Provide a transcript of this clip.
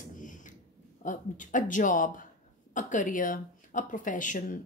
A job, a career, a profession.